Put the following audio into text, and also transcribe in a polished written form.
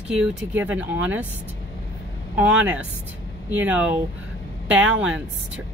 You to give an honest, you know, balanced